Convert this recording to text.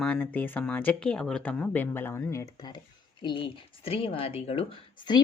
ಸಮಾನತೆಯ ಸಮಾಜಕ್ಕೆ ಅವರು ತಮ್ಮ ಬೆಂಬಲವನ್ನು ನೀಡ್ತಾರೆ. ಇಲ್ಲಿ ಸ್ತ್ರೀವಾದಿಗಳು ಸ್ತ್ರೀ.